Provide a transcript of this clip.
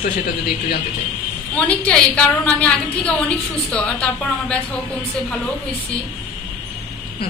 সেটা যদি একটু জানতে চাই। অনেকটাই, কারণ আমি আগে থেকে অনেক সুস্থ, আর তারপর আমার ব্যথাও কমছে, ভালোও হয়েছি।